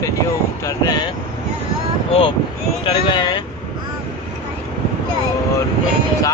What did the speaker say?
ये उतर रहे हैं, ओ उतर गए हैं और।